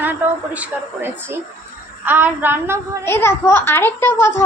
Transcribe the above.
বিছানাটাও পরিষ্কার করেছি। আর রান্নাঘরে এই দেখো আরেকটা কথা।